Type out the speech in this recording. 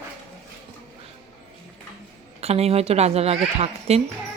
এখানেই হয়তো রাজার আগে থাকতেন।